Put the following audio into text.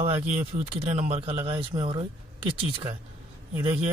हुआ है कि ये फ्यूज कितने नंबर का लगा है इसमें और किस चीज़ का है। ये देखिए।